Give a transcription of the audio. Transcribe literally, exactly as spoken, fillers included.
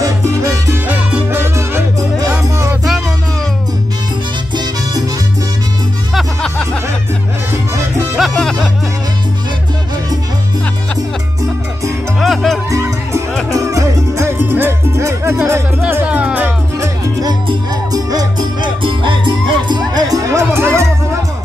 ¡Vamos, vámonos! ¡Echa la cerveza! Ahí vamos, ahí vamos, ahí vamos.